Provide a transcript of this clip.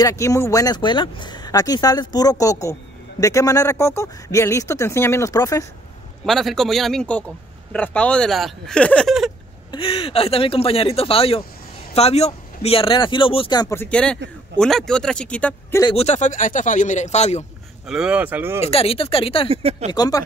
Aquí muy buena escuela. Aquí sales puro coco. ¿De qué manera coco? Bien listo, te enseñan bien los profes. Van a ser como yo, a mí coco. Raspado de la... Ahí está mi compañerito Fabio. Fabio Villarreal, así lo buscan por si quieren una que otra chiquita que le gusta a Fabio. Ahí está Fabio, mire, Fabio. Saludos, saludos. Es carita, mi compa.